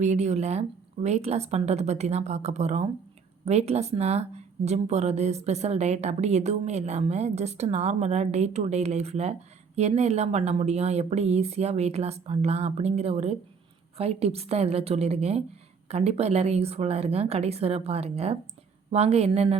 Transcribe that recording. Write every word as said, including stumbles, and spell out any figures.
வீடியோவில் weight loss பண்ணுறதை பற்றி தான் பார்க்க போகிறோம். வெயிட் லாஸ்னால் ஜிம் போகிறது, ஸ்பெஷல் டயட் அப்படி எதுவுமே இல்லாமல் ஜஸ்ட் நார்மலாக day to day லைஃப்பில் என்ன எல்லாம் பண்ண முடியும், எப்படி ஈஸியாக வெயிட் லாஸ் பண்ணலாம் அப்படிங்கிற ஒரு ஃபைவ் டிப்ஸ் தான் இதில் சொல்லியிருக்கேன். கண்டிப்பாக எல்லோரும் யூஸ்ஃபுல்லாக இருங்க, கடைசி வரை பாருங்கள். வாங்க என்னென்ன.